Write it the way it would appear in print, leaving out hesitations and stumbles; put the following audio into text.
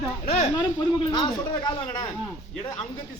எல்லாரும் பொதுமக்கள் நான் சொல்றத காதுல வாங்கண்ணே. அங்கத்தி.